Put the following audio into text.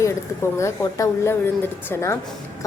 எடுத்துக்கோங்க. கொட்டை உள்ளே விழுந்துடுச்சுன்னா.